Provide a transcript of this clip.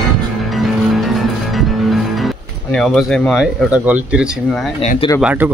अनि अब चाहिँ म है एउटा गल्लीतिर छिर्न आएँ। यहाँतिर बाटो।